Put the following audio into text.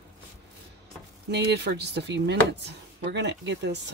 Kneaded for just a few minutes. We're going to get this